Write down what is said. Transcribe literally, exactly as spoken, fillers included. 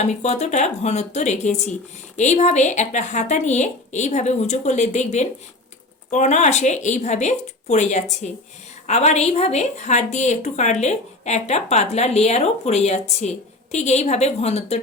আমি কতটা ঘনত্ব রেখেছি। এইভাবে একটা হাতা নিয়ে এইভাবে উঁচু করলে দেখবেন অনায়াসে এইভাবে পড়ে যাচ্ছে। আবার এইভাবে হাত দিয়ে একটু কাটলে একটা পাতলা লেয়ারও পড়ে যাচ্ছে। ঠিক এইভাবে ঘনত্ব।